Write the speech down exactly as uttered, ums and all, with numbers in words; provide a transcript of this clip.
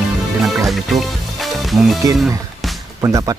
dengan pihak YouTube. Mungkin pendapat.